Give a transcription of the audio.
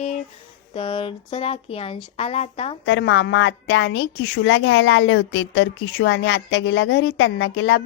तर चला, कियांश आला आता. तर मामा, आत्या आणि किशूला घ्यायला आले होते. तर किशू आणि आत्या गेल्या घरी, त्यांना केला.